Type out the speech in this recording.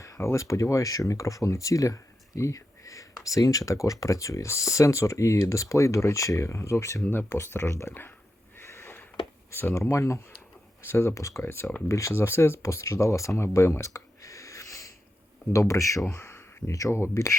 Але сподіваюся, що мікрофони цілі і все інше також працює. Сенсор і дисплей, до речі, зовсім не постраждалі. Все нормально, все запускається. Більше за все постраждала саме BMS. Добре, що нічого більше.